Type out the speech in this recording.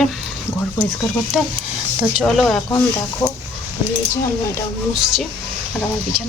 ঘর পরিষ্কার করতে। তো চলো এখন দেখো, আমি এই যে আলমারিটা মুছছি আর আমার বিছানা।